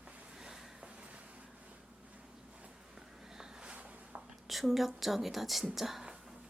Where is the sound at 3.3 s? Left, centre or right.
Centre; by 4.2 s right.